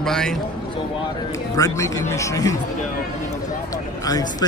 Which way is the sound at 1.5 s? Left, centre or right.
Centre.